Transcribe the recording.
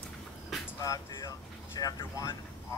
Spotville, Chapter 1.